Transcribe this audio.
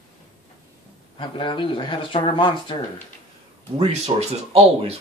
How could I lose? I had a stronger monster. Resources always